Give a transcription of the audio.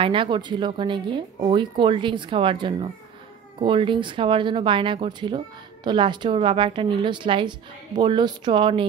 বায়না করছিল ওখানে গিয়ে ওই কোল্ড ড্রিঙ্কস খাওয়ার জন্য, কোল্ড ড্রিঙ্কস খাওয়ার জন্য বায়না করছিল। তো লাস্টে ওর বাবা একটা নিল স্লাইস, বললো স্ট্র নেই।